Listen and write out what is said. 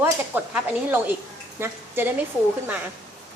ว่าจะกดทับอันนี้ให้ลงอีกนะ จะได้ไม่ฟูขึ้นมา